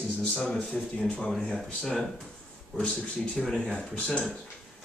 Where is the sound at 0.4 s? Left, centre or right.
Centre.